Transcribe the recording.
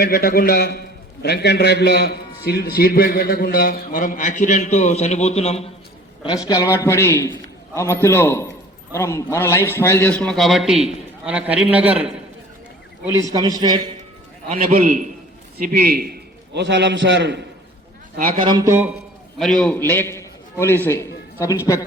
పెట్టకుండా, drunk and drive లో seat belt పెట్టకుండా మనం యాక్సిడెంట్ తో చనిపోతున్నాం. డ్రగ్స్ కి అలవాటు పడి ఆ మత్తులో మనం మన లైఫ్ స్పాయిల్ చేసుకున్నాం. కాబట్టి మన Karimnagar police commissionerate honourable CP Gausalam sir సహకారంతో మరియు lake police sub inspector.